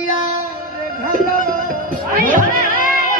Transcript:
रे घरवा।